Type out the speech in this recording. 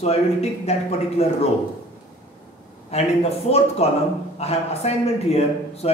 So I will tick that particular row. And in the fourth column, I have assignment here, so